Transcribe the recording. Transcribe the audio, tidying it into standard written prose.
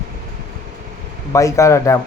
Pykara dam.